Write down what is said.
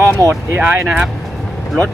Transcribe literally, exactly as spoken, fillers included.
ก็โหมด เอ ไอ นะครับ รถ